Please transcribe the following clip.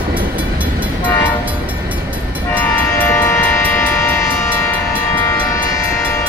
(no speech)